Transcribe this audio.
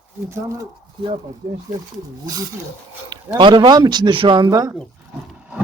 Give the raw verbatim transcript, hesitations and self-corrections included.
İnsanı şey yapar, gençleştirir, vücudu. Arı var mı içinde şu anda? Yok, yok.